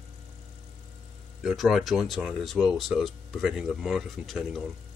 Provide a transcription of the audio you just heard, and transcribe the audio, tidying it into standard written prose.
There were dry joints on it as well, so it was preventing the monitor from turning on.